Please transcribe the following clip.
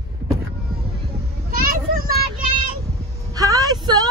Hi, son.